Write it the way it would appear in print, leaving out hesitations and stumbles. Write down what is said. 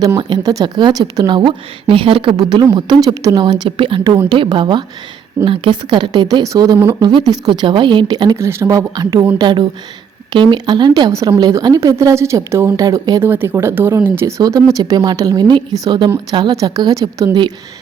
సోదమ్మ ఎంత చక్కగా చెప్తున్నావు, నిహారిక బుద్ధులు మొత్తం చెప్తున్నావు అని చెప్పి అంటూ ఉంటే, బావా నా గెస్ కరెక్ట్ అయితే సోదమ్మను నువ్వే తీసుకొచ్చావా ఏంటి అని కృష్ణబాబు అంటూ ఉంటాడు. కేమి అలాంటి అవసరం లేదు అని పెద్దిరాజు చెప్తూ ఉంటాడు. వేదవతి కూడా దూరం నుంచి సోదమ్మ చెప్పే మాటలు విని ఈ సోదమ్మ చాలా చక్కగా చెప్తుంది.